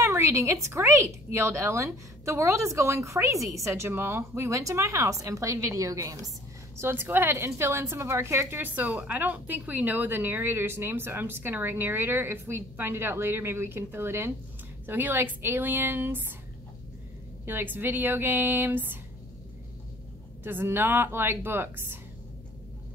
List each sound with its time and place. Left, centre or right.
0.0 s a woman's voice: right
6.8 s a woman's voice: right
17.5 s speech: right
20.4 s a woman's voice: right